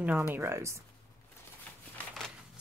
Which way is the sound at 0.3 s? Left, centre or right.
Right.